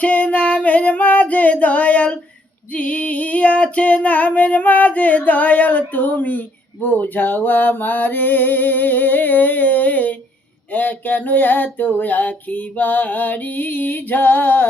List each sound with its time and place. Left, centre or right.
0.0 s singing: left
2.7 s female singing: left
6.8 s music: left